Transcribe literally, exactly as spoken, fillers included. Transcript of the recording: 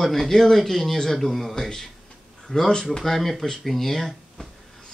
Делайте, не задумываясь. Хлёст руками по спине.